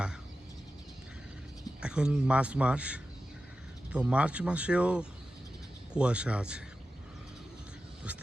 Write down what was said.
এখন মার্চ মাস, তো মার্চ মাসেও কুয়াশা আছে, বুঝতে।